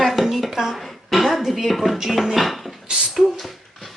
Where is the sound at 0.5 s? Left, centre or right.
Centre.